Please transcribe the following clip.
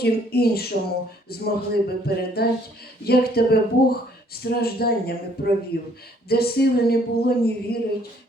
Іншому змогли би передать, як тебе Бог стражданнями провів, де сили не було ні вірить,